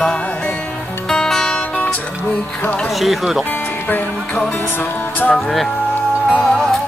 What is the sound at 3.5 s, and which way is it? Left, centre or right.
Music, left.